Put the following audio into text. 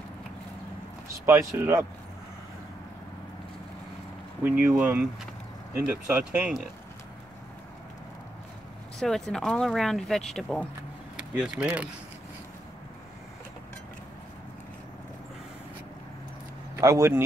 Spice it up when you end up sauteing it. So it's an all-around vegetable. Yes, ma'am. I wouldn't